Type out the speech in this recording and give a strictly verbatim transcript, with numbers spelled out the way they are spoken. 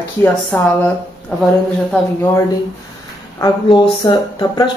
Aqui a sala, a varanda já tava em ordem. A louça tá praticamente